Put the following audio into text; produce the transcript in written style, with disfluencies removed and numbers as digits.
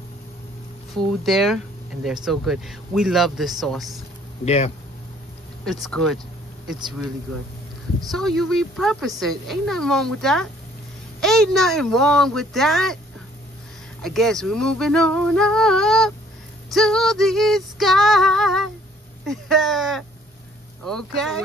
Food there, and they're so good. We love this sauce. Yeah. It's good. It's really good. So you repurpose it. Ain't nothing wrong with that. Ain't nothing wrong with that. I guess we're moving on up to the sky. Okay.